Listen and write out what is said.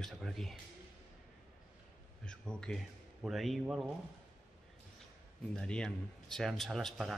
Está por aquí. Yo supongo que por ahí o algo darían, sean salas para.